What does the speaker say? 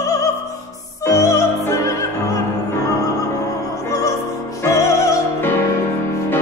Солнце ворвалось.